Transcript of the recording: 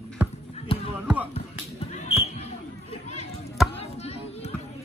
9-2.